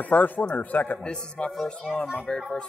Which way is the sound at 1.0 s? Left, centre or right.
Left.